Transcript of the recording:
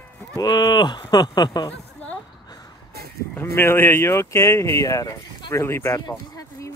Whoa! Amelia, you okay? He had a really bad fall.